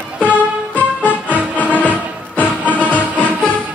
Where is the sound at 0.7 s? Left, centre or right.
Left.